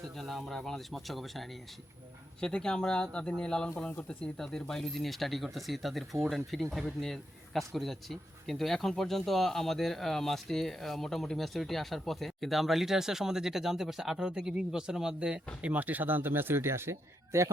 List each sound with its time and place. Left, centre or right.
0.2 s a man's voice: centre
15.6 s speech: centre; by 17.5 s right